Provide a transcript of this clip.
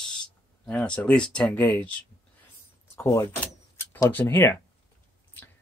Yeah, it's at least 10 gauge cord plugs in here.